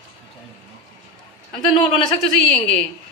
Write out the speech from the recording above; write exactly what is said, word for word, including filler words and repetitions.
ꯑꯝꯇ ꯅꯣꯛꯂꯣ, ꯅꯁꯛꯇꯨꯁꯨ ꯌꯦꯡꯒꯦ।